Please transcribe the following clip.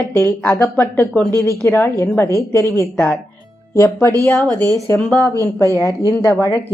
அகப்பட்டு கொண்டிருக்கிறாள் என்பதை தெரிவித்தார். எப்படியாவது செம்பாவின் பெயர் இந்த வழக்கில்.